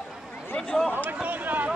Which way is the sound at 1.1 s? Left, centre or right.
Right.